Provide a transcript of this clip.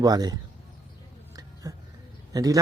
ပါတယ်။ဒီ